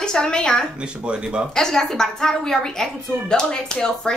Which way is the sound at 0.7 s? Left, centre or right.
Right.